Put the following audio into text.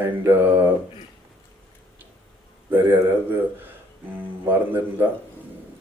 And வேறு யாராவது மறந்துருந்தா.